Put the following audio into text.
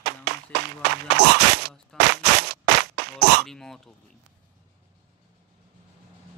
यहाँ से भी बाहर जाने का कोई रास्ता नहीं है और मेरी मौत हो गई।